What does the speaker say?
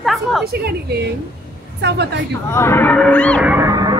Tako. Hindi siya ganiling. Sa Avatar, di ba? Oo.